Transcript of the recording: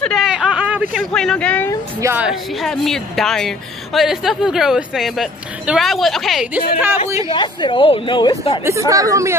Today, we can't play no games. Y'all, she had me dying. Like the stuff this girl was saying, but the ride was okay. This is probably. I said, oh no, it's not. This is probably gonna be